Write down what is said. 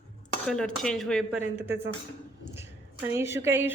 Colour change होईपर्यंत त्याचा. आणि इशू काय?